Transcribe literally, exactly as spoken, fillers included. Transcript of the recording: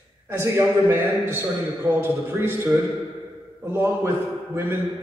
As a younger man discerning a call to the priesthood, along with women.